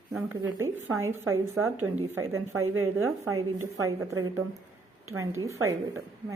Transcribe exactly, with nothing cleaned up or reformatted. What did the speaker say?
നമുക്ക് കിട്ടി five fives are twenty five then five എഴുതുക five into five എത്ര കിട്ടും ട്വൻറ്റി ഫൈവ് കിട്ടും.